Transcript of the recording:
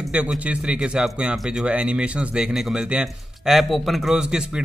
कुछ इस तरीके से आपको यहाँ पे जो है एनिमेशंस देखने को मिलते हैं। App open close की स्पीड।